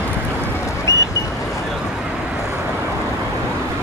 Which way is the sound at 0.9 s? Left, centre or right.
Left.